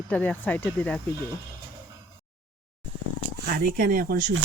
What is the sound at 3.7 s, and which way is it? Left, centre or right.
Speech, right.